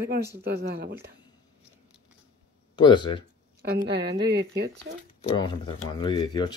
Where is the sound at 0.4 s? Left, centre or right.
Right.